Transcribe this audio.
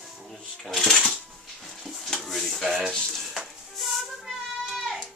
I'm just kind of do it really fast.